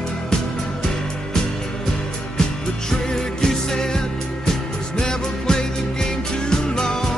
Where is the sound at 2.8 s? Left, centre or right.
Centre.